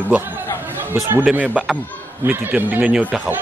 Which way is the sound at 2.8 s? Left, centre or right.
Centre.